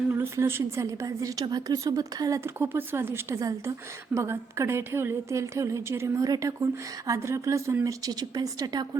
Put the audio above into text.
लुसलुशीत झाले. बाजरीच्या भाकरीसोबत खायला तर खूपच स्वादिष्ट झालं. बघा, कढई ठेवले, तेल ठेवले, जिरे मोहरी टाकून अद्रक लसूण मिरचीची पेस्ट टाकून.